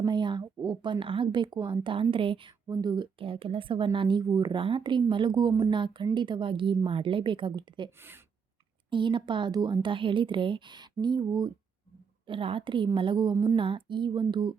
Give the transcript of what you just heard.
ಸಮಯ ಓಪನ್ ಆಗಬೇಕು ಅಂತ ಅಂದರೆ ಒಂದು ಕೆಲಸವನ್ನು ನೀವು ರಾತ್ರಿ ಮಲಗುವ ಮುನ್ನ ಖಂಡಿತವಾಗಿ ಮಾಡಲೇಬೇಕಾಗುತ್ತದೆ. ಏನಪ್ಪ ಅದು ಅಂತ ಹೇಳಿದರೆ, ನೀವು ರಾತ್ರಿ ಮಲಗುವ ಮುನ್ನ ಈ ಒಂದು.